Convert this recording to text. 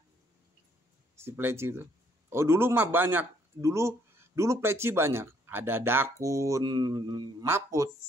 Si pleci itu. Oh, dulu mah banyak. Dulu pleci banyak. Ada dakun maput.